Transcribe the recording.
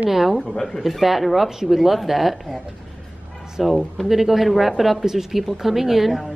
Now and fatten her up. She would love that. So I'm going to go ahead and wrap it up because there's people coming in.